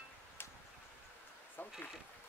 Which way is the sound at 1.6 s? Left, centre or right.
Left.